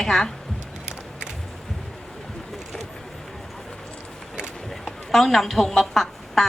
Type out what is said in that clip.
คะ ต้องนำธงมาปักตาม